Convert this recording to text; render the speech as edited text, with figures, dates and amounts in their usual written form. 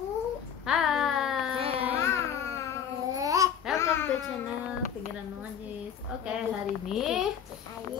Hai. Welcome to channel Pengiran Mengajis. Oke, hari ini.